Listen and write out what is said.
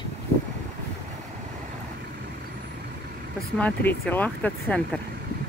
Посмотрите, Лахта-центр.